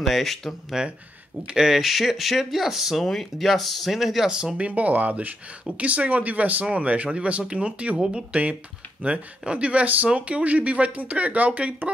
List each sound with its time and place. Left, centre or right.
0.0 s speech: centre
1.5 s speech: centre
4.3 s speech: centre
9.4 s speech: right